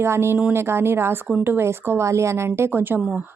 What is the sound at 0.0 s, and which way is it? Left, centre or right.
A woman's voice, right.